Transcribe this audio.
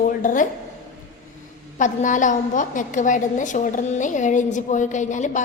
Shoulder 14 ആകുമ്പോൾ neck വൈഡിൽ നിന്ന് ഷോൾഡറിൽ നിന്ന് 7 ഇഞ്ച് പോയി കഴിഞ്ഞാൽ.